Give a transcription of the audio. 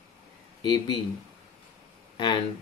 AB and